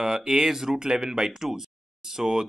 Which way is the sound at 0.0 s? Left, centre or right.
Centre.